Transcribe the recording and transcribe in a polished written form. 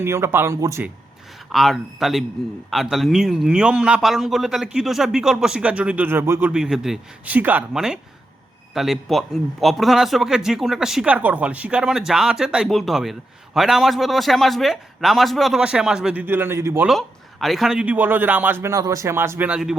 নিয়মটা পালন করছে। আর তাহলে নিয়ম না পালন করলে তাহলে কী দোষ হয়? বিকল্প স্বীকার জনিত দোষ হয়। বৈকল্পিকের ক্ষেত্রে স্বীকার মানে তাহলে অপ্রধান আশ্রয় বাক্যে যে কোনো একটা স্বীকার কর হল, স্বীকার মানে যা আছে তাই বলতে হবে। হয় রাম আসবে অথবা শ্যাম আসবে, রাম আসবে অথবা শ্যাম আসবে দ্বিতীয় লাইনে যদি বলো। আর এখানে যদি বলো যে রাম আসবে না অথবা শ্যাম আসবে না যদি।